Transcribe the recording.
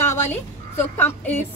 కావాలి. సో.